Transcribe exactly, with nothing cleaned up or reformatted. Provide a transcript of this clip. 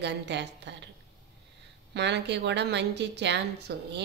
గంతేస్తారు. మనకి కూడా మంచి ఛాన్స్.